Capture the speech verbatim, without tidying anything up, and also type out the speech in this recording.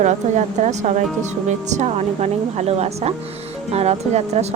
রথযাত্রা সবাইকে শুভেচ্ছা, অনেক অনেক ভালোবাসা। রথযাত্রা।